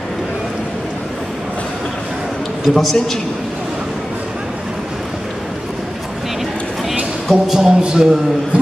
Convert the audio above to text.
De Basenji. Komt van onze.